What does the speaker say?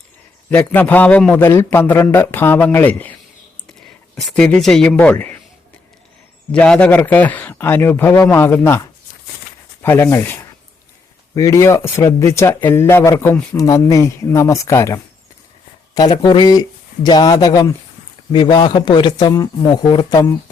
ലഗ്നഭാവം മുതൽ 12 ഭാവങ്ങളിൽ സ്ഥിതി ചെയ്യുമ്പോൾ ജാതകർക്ക് അനുഭവമാകുന്ന ഫലങ്ങൾ. വീഡിയോ ശ്രദ്ധിച്ച എല്ലാവർക്കും നന്ദി, നമസ്കാരം. തലക്കുറി ജാതകം, വിവാഹ പൊരുത്തം, മുഹൂർത്തം.